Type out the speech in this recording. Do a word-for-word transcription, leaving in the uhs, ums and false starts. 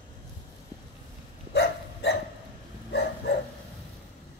(no speech)